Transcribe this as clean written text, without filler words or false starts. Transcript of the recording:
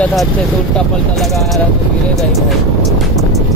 था अच्छे से उल्टा पलटा लगाया रहा तो गिरेगा ही भाई।